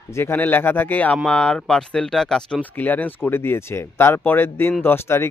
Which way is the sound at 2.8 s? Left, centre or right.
Left.